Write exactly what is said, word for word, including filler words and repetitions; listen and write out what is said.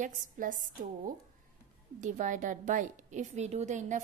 X plus two divided by, if we do the inner